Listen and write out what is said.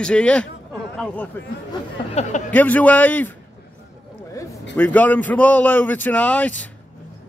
Here. Give us a wave. We've got them from all over tonight.